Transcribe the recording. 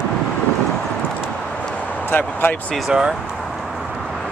Type of pipes these are.